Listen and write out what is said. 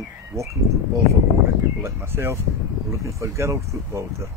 Walking football for older people like myself. We're looking for girls football. They're